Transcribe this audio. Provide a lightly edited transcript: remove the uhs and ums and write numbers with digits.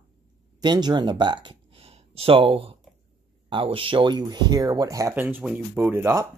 Fins are in the back. So I will show you here what happens when you boot it up.